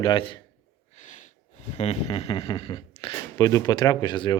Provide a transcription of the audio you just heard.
Блять. Пойду по тряпку, сейчас я.